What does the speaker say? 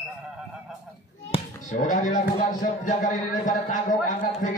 Sudah dilakukan serve kali ini daripada Tagog, angkat.